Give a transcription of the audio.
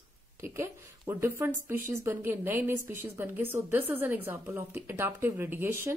ठीक है, वो डिफरेंट स्पीशीज बन गए, नए नए स्पीशीज बन गए। So this is an example of the adaptive radiation.